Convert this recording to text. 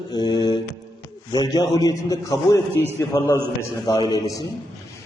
Dergâh-ı Hürriyetinde kabul ettiği istiğfarlar zümresine dahil eylesin.